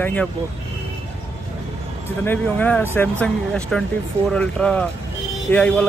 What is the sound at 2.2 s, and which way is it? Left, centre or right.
A man's voice, centre.